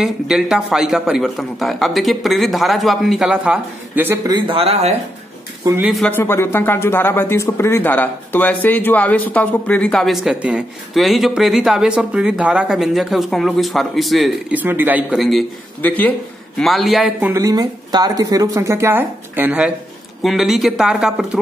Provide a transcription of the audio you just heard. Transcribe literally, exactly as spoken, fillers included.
Delta phi का परिवर्तन होता है। अब देखिए प्रेरित धारा जो आपने निकाला था, जैसे प्रेरित धारा है, कुंडली फ्लक्स में परिवर्तन का जो धारा बहती है उसको प्रेरित धारा, तो वैसे ही जो आवेश होता है उसको प्रेरित आवेश कहते हैं। तो यही जो प्रेरित आवेश और प्रेरित धारा का व्यंजक है उसको हम लोग इस इस इसमें डिराइव करेंगे। तो देखिए मान लिया एक कुंडली में तार के फेरों की संख्या क्या है, एन है। कुंडली के तार का प्रतिरोध।